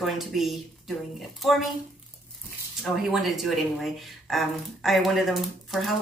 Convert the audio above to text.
Going to be doing it for me. Oh, he wanted to do it anyway. I wanted them for